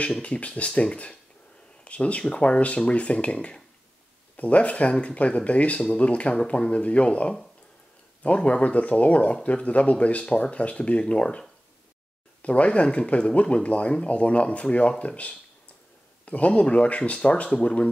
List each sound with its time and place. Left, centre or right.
0.2 s speech: left
17.2 s speech: left